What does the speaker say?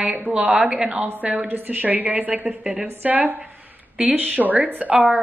Blog, and also just to show you guys like the fit of stuff. These shorts are